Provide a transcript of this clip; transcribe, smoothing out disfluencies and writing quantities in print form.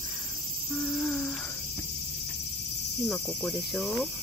今ここでしょ。